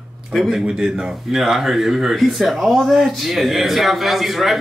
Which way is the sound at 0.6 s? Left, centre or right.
Centre.